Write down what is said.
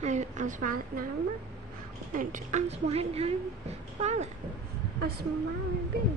I was violet, now I'm orange. I was white, now I'm violet. I was small, now I'm big.